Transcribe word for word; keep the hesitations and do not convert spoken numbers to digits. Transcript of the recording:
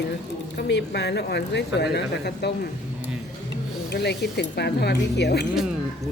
ก็มีปลาเนื้ออ่อนสวยๆเนาะแต่ข้าวต้ม ก็เลยคิดถึงปลาทอดพี่เขียว อืม